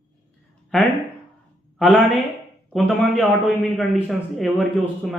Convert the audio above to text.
And అలానే కొంతమంది auto immune conditions ఎవరికి వస్తున్నాయి?